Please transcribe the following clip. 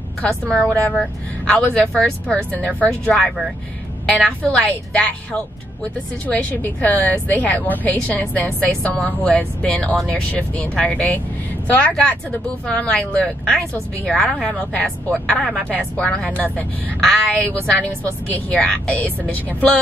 customer or whatever. I was their first person, their first driver. And I feel like that helped with the situation because they had more patience than, say, someone who has been on their shift the entire day. So I got to the booth and I'm like, look, I ain't supposed to be here. I don't have my passport. I don't have my passport. I don't have nothing. I was not even supposed to get here. It's a Michigan flood.